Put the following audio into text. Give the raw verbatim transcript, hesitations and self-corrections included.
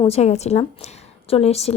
পৌঁছে গেছিলাম, চলে এসেছিলাম।